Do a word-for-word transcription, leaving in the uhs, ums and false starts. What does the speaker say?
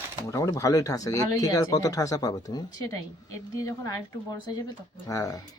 মোটামুটি ভালোই ঠাসা, এর থেকে আর কত ভালোই আছে, হ্যাঁ। ঠাসা পাবে তুমি? সেটাই, এর দিয়ে যখন আরেকটু বড় সাইজ হবে তখন। হ্যাঁ।